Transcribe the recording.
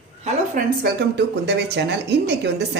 Hello friends, welcome to Kundavai channel. இன்றைக்கி வந்து